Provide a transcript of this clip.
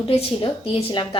উঠেছিল, দিয়েছিলাম।